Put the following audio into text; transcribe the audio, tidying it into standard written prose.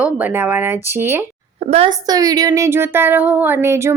બનાવવાના છીએ. બસ, તો વિડીયોને જોતા રહો અને જો.